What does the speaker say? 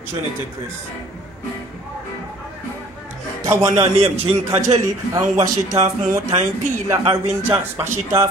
Trinity Chris. That one a name drink a jelly and wash it off more time. Peel a orange and smash it off.